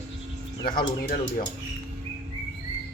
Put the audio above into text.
มันจะเข้ารูนี้ได้รูเดียว